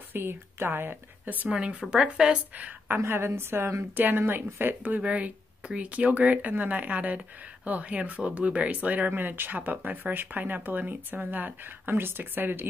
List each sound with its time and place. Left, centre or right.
0.1 s speech: right
1.5 s speech: centre
2.5 s a woman's voice: right
3.0 s a woman's voice: right
3.9 s speech: right